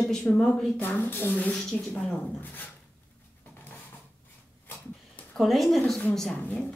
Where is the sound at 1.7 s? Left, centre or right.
Centre.